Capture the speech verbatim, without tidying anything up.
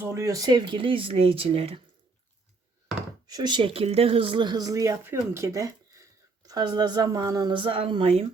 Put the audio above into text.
Oluyor sevgili izleyicilerim. Şu şekilde hızlı hızlı yapıyorum ki de fazla zamanınızı almayayım.